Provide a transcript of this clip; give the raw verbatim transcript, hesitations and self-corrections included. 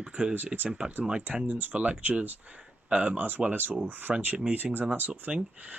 Because it's impacted my attendance for lectures, um, as well as sort of friendship meetings and that sort of thing.